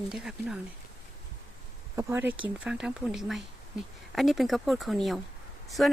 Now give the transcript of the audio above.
นี่เด้อค่ะพี่น้องเนี่ย ก็พอได้กินฟังทั้งพูนอีกไหมนี่ อันนี้เป็นข้าวโพดข้าวเหนียว ส่วน